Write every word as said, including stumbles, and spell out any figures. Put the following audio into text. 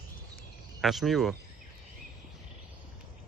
Aż miło.